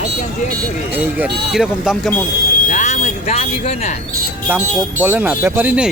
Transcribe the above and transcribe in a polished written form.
এই গাড়ি কিরকম দাম, কেমন দাম বলে না, ব্যাপারই নেই।